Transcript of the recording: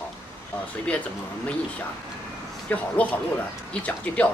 随便怎么焖一下，就好糯好糯的，一夹就掉。